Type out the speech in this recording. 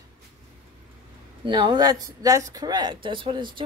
No, that's correct. That's what it's doing.